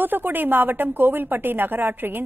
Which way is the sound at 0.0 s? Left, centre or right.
Right.